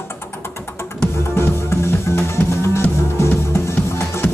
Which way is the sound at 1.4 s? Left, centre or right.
Left.